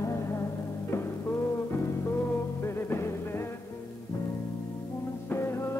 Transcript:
Oh, oh, pretty baby. Woman, say hello.